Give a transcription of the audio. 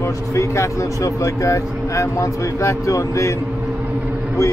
To feed cattle and stuff like that, and once we've that done, then we